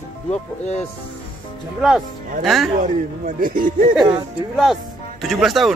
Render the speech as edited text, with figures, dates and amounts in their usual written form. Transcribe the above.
17. Hah? 17. 17 tahun?